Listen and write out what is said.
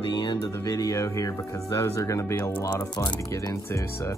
The end of the video here, because those are going to be a lot of fun to get into. So.